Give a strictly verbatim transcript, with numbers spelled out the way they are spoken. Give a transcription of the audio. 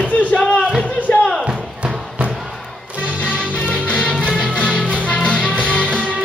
志祥啊，林志祥。